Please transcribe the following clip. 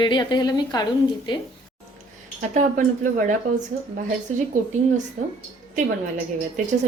Ready. आता ह्याला मी काढून घेते. आता आपण आपलं वडापावचं बाहेरचं जे कोटिंग असतं ते बनवायला घेऊया. त्याच्यासाठी.